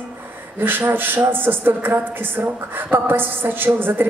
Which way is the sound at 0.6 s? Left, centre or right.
Right.